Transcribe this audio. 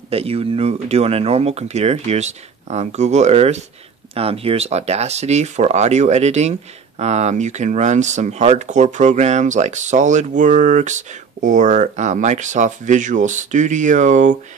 That you do on a normal computer. Here's Google Earth. Here's Audacity for audio editing. You can run some hardcore programs like SolidWorks or Microsoft Visual Studio.